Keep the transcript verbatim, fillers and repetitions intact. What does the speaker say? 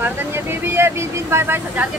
मर्दन ये फिर भी ये बीस बीस बाईस बाईस हजार के।